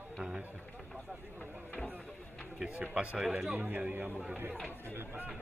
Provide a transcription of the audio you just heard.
Ah, que se pasa de la línea, digamos. Que.